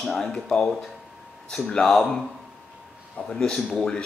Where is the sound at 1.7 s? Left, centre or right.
Centre.